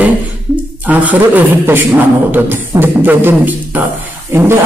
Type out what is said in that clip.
Axırı özü peşman oldu. Dedim, indi.